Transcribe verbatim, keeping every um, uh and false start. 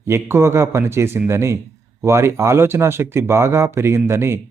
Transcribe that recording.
ఎక్కువగా పనిచేసిందని, వారి ఆలోచనా శక్తి బాగా పెరిగిందని.